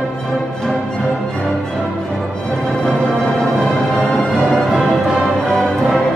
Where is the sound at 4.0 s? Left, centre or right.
Centre.